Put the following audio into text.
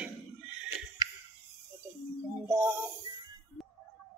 감사합니다.